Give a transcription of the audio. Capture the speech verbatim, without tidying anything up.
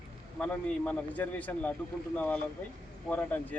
మనల్ని మన రిజర్వేషన్లు అడ్డుకుంటున్న వాళ్ళపై పోరాటం చేయాలి.